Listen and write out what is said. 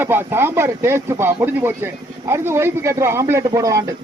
Sambar taste பா, முடிஞ்சு போச்சு. அடுத்து ஒய்ஃபு கேட்டுருவோம் ஆம்லேட் போடுவாண்டு.